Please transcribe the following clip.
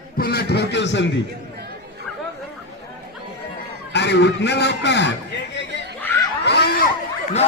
पुन्हा ठोकेल संधी. अरे उठ ना लवकर.